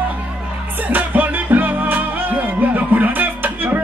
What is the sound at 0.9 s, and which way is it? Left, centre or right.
Music, right.